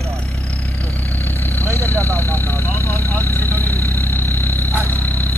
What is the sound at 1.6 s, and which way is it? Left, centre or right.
Vehicle, right.